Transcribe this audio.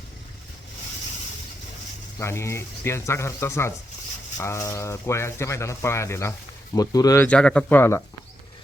आणि त्यांचा घरचा साज कोळ्यांच्या मैदानात पळालेला. मथुर ज्या गटात पळाला.